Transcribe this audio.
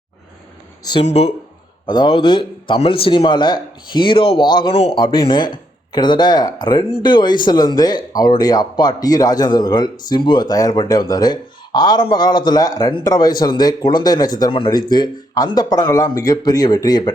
சிம்பு, அதாவது தமிழ் சினிமாவில் ஹீரோ ஆகணும் அப்படின்னு கிட்டத்தட்ட 2 வயசுலேருந்தே அவருடைய அப்பா டி ராஜேந்தர் அவர்கள் சிம்புவை தயார் பண்ணிட்டே வந்தார். ஆரம்ப காலத்தில் 2.5 வயசுலேருந்தே குழந்தை நட்சத்திரமாக நடித்து அந்த படங்கள்லாம் மிகப்பெரிய வெற்றியை பெற்ற.